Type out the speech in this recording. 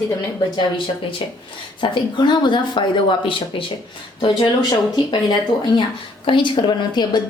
તમને બચાવી શકે છે, સાથે ઘણા બધા ફાયદાઓ આપી શકે છે. તો ચલો, સૌથી પહેલાં તો અહીંયા કંઈ જ કરવાનું નથી. આ.